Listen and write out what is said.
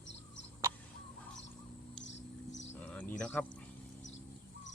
นี่นะครับ